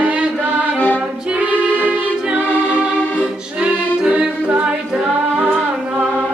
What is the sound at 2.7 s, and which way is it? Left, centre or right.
Music, centre.